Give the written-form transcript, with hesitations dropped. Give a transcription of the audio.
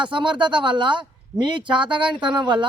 అసమర్థత వల్ల, మీ చాతగానితనం వల్ల.